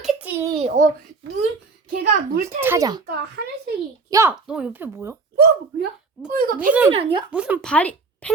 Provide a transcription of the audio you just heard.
그렇겠지. 눈 걔가 물 찾아. 타입이니까 하늘색이. 야, 너 옆에 뭐야? 어, 뭐야? 이거 펭귄 아니야? 무슨 발이.